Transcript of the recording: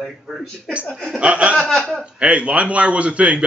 Version. Hey, LimeWire was a thing.